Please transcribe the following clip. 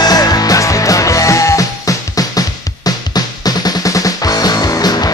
Każdy to wie.